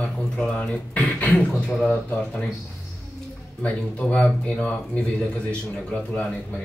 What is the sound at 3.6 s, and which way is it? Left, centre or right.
Speech, centre.